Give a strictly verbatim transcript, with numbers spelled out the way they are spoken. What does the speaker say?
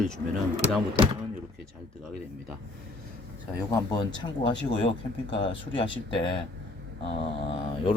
주면은 그 다음부터는 이렇게 잘 들어가게 됩니다. 자, 요거 한번 참고하시고요. 캠핑카 수리하실 때 어, 요런.